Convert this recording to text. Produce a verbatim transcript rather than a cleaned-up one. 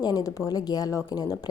ഞാനിതുപോലെ gear ലോക്കിനെ ഒന്ന്.